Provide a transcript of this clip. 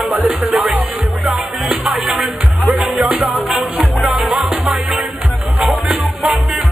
Listen lyrics. When you dance to tune and Mark Myrie.